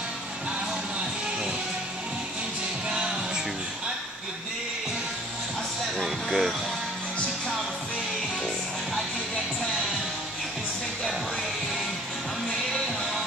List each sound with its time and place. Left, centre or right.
2.9 s music: centre
5.9 s music: centre